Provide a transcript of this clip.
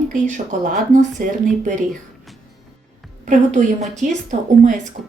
Шоколадно-сирний пиріг. Приготуємо тісто у миску.